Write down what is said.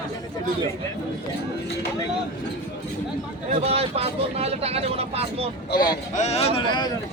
ভাই 5 মণ না হলে টাকা নেবো না, 5 মণ।